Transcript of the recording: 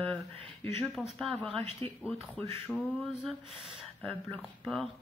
Je pense pas avoir acheté autre chose. Bloc porte.